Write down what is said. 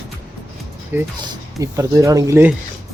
Okay, ഇപ്പുറത്ത് വരികയാണെങ്കിൽ.